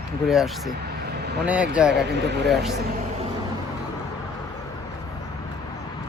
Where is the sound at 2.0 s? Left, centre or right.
Right.